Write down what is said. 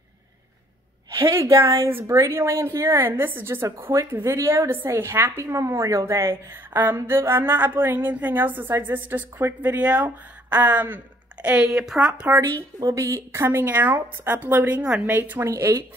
Hey guys, Bradyland here, and this is just a quick video to say happy Memorial Day. I'm not uploading anything else besides this just quick video. A prop party will be coming out, uploading on May 28th.